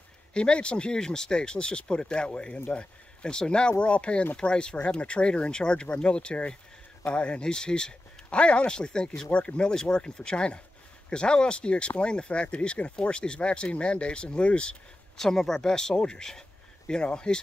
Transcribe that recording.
He made some huge mistakes, let's just put it that way. And so now we're all paying the price for having a traitor in charge of our military. And I honestly think Milley's working for China. Because how else do you explain the fact that he's going to force these vaccine mandates and lose some of our best soldiers? You know,